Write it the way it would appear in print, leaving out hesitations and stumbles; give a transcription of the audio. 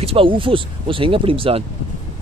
Gibt's mal UFOs, was hängen geblieben sind.